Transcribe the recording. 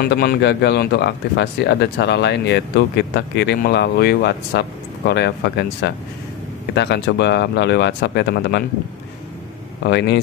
Teman-teman gagal untuk aktivasi, ada cara lain, yaitu kita kirim melalui WhatsApp Korea Vaganza. Kita akan coba melalui WhatsApp ya teman-teman. Oh, ini